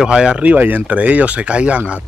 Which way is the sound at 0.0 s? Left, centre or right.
Centre.